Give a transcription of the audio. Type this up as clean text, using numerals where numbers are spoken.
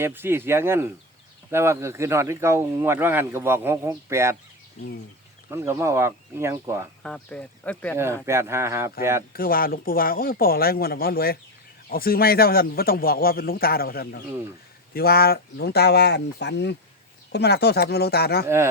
FC เสียเงิน แต่ว่าก็คือฮอดที่เก่างวดว่าหันก็บอก668 อืม มันก็มาออกอิหยังกว่า 58เอ้ย เออ 85 8558 คือว่าหลวงปู่ว่าโอ้ยบอกอะไรงวดออกมารวยเอาซื้อไม่ซะว่าซั่นบ่ต้องบอกว่าเป็นหลวงตาดอกว่าซั่นดอก อืม ที่ว่าหลวงตาว่าอันฝันคนมาลักโทรศัพท์มาหลวงตาเนาะ เออ